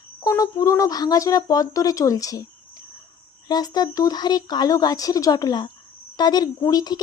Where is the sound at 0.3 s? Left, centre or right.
Centre.